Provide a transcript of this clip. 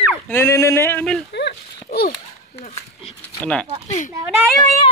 Ini, ambil. Kena. Udah, ayo, ayo.